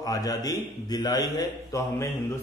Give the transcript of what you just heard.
आज़ादी दिलाई है। तो हमें हिंदुस्तान।